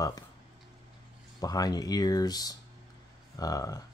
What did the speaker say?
Up behind your ears.